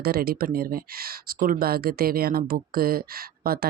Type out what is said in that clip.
Ready பண்ணிடுவேன். School bag, தேவையான book.